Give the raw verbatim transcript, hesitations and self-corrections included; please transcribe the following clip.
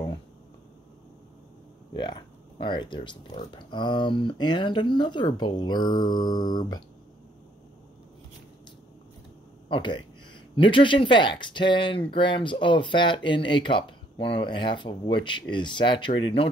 Yeah. All right, there's the blurb. Um, and another blurb. Okay. Nutrition facts. ten grams of fat in a cup, one and a half of which is saturated. No